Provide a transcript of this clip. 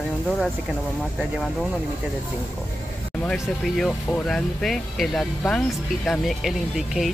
De $1, así que nos vamos a estar llevando uno límite de 5. Tenemos el cepillo Oral-B, el Advance y también el Indicator.